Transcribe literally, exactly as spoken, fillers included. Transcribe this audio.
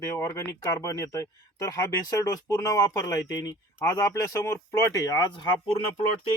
Organic carbon येत आहे. तर हा बेसल डोस पूर्ण वापरला आहे त्यांनी. आज आपल्या समोर प्लॉट आहे. आज हा पूर्ण प्लॉट ते.